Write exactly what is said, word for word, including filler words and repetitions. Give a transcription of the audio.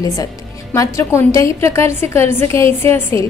जाते. मात्र कोणत्याही प्रकारचे कर्ज घ्यायचे असेल.